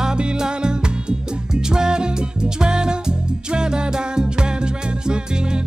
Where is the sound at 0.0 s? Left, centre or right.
Centre.